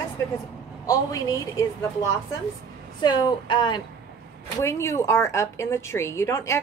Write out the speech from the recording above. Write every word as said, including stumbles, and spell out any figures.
Because all we need is the blossoms. So um, when you are up in the tree, you don't